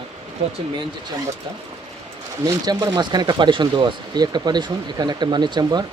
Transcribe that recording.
এটা হচ্ছে মেন যে চেম্বারটা, মেন চেম্বার মাঝখানে একটা পার্টিশন দেওয়া আছে। এই একটা পার্টিশন, এখানে একটা মানি চেম্বার।